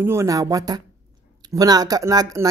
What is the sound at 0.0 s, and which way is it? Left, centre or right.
Speech, right.